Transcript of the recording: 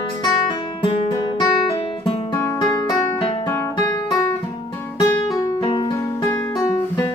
(no speech)